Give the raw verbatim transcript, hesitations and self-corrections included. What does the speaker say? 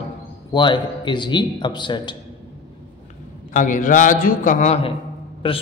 Why is he upset? आगे, राजू कहाँ है? प्रश्न।